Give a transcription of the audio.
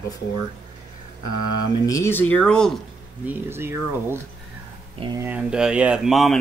Before. And he's a year old. He is a year old. And yeah, mom and